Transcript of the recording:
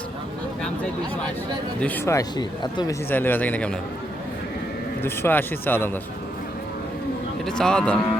দাম চাই 280। 280। এত বেশি চাইলে বেচা কিনা কেমন হবে? 280 চাওয়া দাম দর্শক, এটা চাওয়া দাম।